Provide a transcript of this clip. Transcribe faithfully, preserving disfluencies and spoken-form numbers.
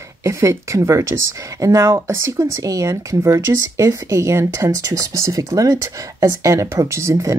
If it converges. And now a sequence A N converges if A N tends to a specific limit as n approaches infinity.